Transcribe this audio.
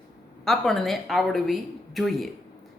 આપણને આવડવી જોઈએ.